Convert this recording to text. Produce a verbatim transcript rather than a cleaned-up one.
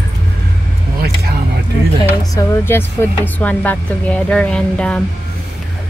Why can't I do that? Okay, so we'll just put this one back together and um,